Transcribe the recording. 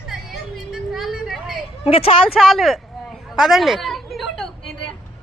ఇంకా చాలు చాలు, పదండి.